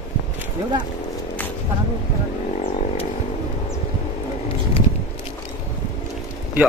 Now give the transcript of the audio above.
Ya udah. Sana dulu, sana dulu. Ya.